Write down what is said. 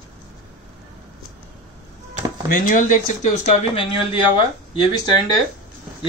Manual देख सकते हो, उसका भी मैनुअल दिया हुआ है। ये भी स्टैंड है। ये।